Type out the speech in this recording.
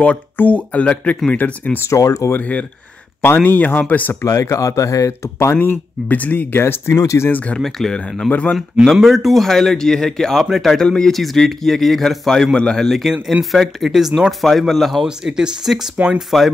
Got 2 electric meters installed over here. पानी यहाँ पे सप्लाई का आता है, तो पानी, बिजली, गैस तीनों चीज़ें इस घर में क्लियर हैं, number 1। Number 2 highlight ये है कि आपने टाइटल में ये चीज़ रीड की है कि ये घर 5 मरला है, लेकिन in fact it is not 5 marla house, it is 6.5।